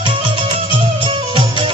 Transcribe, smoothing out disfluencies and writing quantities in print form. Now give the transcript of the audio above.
(no speech)